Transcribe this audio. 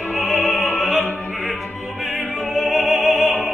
E giubilar.